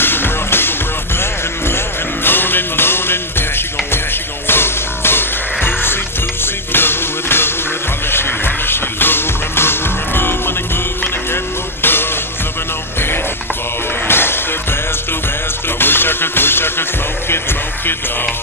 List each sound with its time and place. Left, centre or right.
0.0 s music: left
2.2 s music: left
11.8 s music: left
14.0 s music: left
15.8 s music: left